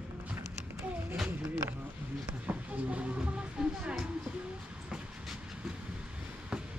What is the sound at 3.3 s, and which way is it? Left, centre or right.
Music, right.